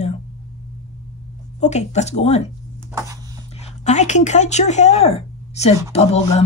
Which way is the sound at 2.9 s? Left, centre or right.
Centre.